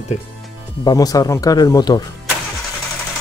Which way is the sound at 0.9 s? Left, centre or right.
Centre.